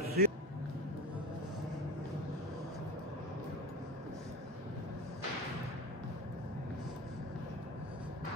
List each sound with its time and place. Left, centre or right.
0.2 s speech: right